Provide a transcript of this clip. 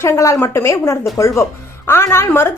மட்டுமே உணர்ந்து கொள்வோம். ஆனால்.